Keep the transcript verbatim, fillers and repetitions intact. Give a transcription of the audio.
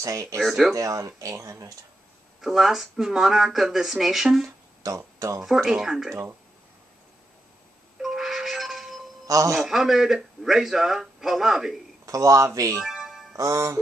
Say it's two. Down eight hundred. The last monarch of this nation? Don't, don't, don't, For eight hundred. Don't. Oh. Mohammad Reza Pahlavi. Pahlavi. Um.